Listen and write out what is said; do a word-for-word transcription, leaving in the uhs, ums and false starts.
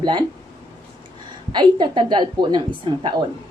Ay tatagal po ng isang taon.